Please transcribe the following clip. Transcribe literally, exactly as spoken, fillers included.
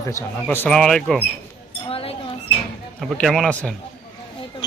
চান। আপু, আসসালামু আলাইকুম। ওয়ালাইকুম আসসালাম। আপু, কেমন আছেন? এই তো।